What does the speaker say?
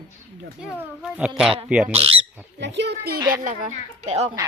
อากาศเปลี่ยนเลยอากาศ แล้วคิวตีเบ็ดแล้วก็ไปออก